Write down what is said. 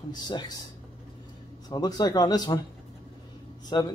26. So it looks like on this one, 7.